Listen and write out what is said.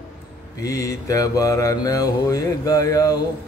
पीत बरन होए गया।